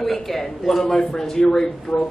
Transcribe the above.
Weekend. One of my friends, he already broke.